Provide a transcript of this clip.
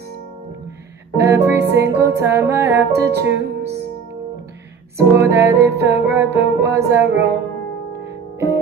Every single time I have to choose. Swore that it felt right, but was I wrong?